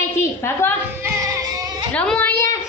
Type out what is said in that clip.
અહીંથી ભાગો, રમો અહીંયા.